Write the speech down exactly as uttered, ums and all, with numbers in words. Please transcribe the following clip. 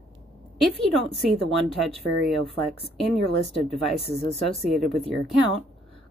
If you don't see the OneTouch Verio Flex in your list of devices associated with your account,